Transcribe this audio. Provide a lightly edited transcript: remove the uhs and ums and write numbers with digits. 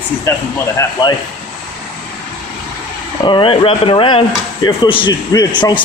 This is definitely more than half-life. All right, wrapping around. Here, of course, is your rear trunk.